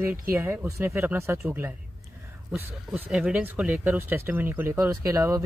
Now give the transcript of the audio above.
किया है, उसने फिर अपना सच उगला है उस एविडेंस को लेकर, उस टेस्टिमनी को लेकर। और उसके अलावा भी।